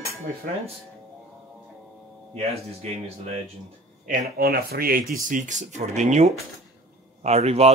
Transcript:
My friends. Yes, this game is legend. And on a 386 for the new arrival.